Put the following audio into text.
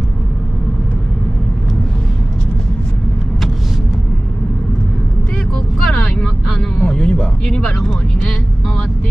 で、こっから今ユニバ。ユニバの方にね回って。